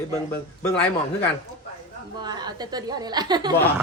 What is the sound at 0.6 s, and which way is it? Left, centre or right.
Speech, centre.